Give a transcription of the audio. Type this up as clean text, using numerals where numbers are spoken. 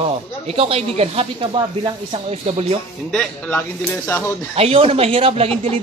Ikaw kaibigan, happy ka ba bilang isang OFW? Hindi, laging delay ang sahod. Ayaw na mahirap, laging delay.